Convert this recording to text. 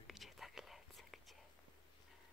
Gdzie tak lecę, gdzie?